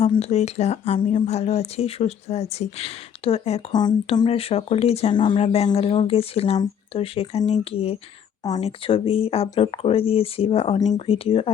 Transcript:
আলহামদুলিল্লাহ, আমিও ভালো আছি, সুস্থ আছি। তো এখন তোমরা সকলেই জানো আমরা ব্যাঙ্গালোর গেছিলাম। তো সেখানে গিয়ে অনেক ছবি আপলোড করে দিয়েছি বা অনেক ভিডিও।